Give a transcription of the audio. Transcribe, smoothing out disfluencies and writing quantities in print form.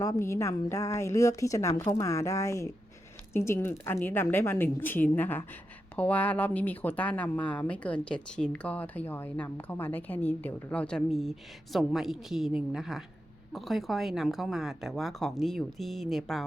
รอบนี้นำได้เลือกที่จะนำเข้ามาได้ จริงๆ อันนี้นำได้มา1ชิ้นนะคะ เพราะว่ารอบนี้มีโควต้านำมาไม่เกิน 7 ชิ้นก็ทยอยนำเข้ามาได้แค่นี้ เดี๋ยวเราจะมีส่งมาอีกทีหนึ่งนะคะ ก็ค่อยๆนำเข้ามา แต่ว่าของนี่อยู่ที่เนปาล